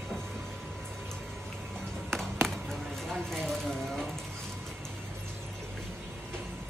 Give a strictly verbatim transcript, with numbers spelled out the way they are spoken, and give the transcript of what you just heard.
Bộ này có ăn cay bao giờ đâu.